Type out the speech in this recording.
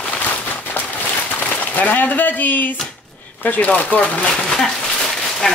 Gonna have the veggies. Especially with all the carbs I'm making. Gonna